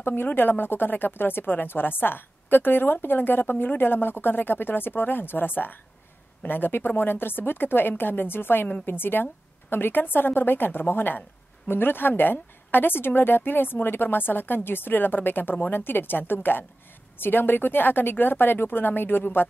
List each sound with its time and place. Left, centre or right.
0.0 s a woman's voice: left